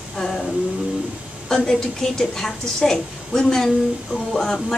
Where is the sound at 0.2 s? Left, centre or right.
Centre.